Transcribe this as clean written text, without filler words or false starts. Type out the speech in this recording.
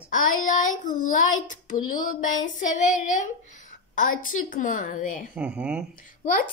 I like light blue. Ben severim açık mavi. What